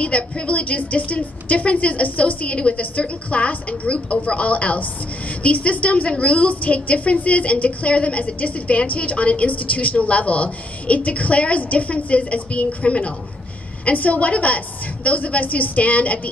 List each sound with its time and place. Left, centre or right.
0.0 s a woman's voice: left